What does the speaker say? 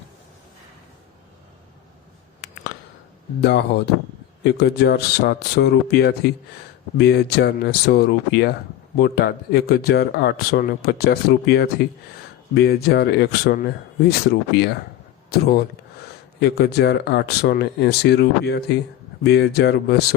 દાહોદ 1700 રૂપિયાથી 2100 રૂપિયા. બોટાદ 1850 રૂપિયાથી 2120 રૂપિયા. ધ્રોલ 1880 રૂપિયાથી 2200.